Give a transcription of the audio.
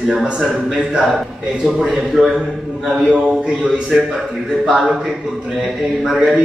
Se llama Salud Mental. Esto, por ejemplo, es un avión que yo hice a partir de palos que encontré en Margarita.